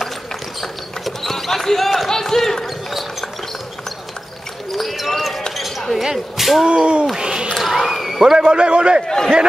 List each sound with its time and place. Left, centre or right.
0.6 s mechanisms: centre
1.3 s basketball bounce: centre
2.6 s basketball bounce: centre
4.6 s basketball bounce: centre
6.1 s a sound: centre
6.6 s a man's voice: right
7.2 s a sound: right
7.5 s a sound: centre
8.5 s a man's voice: right
9.0 s a man's voice: centre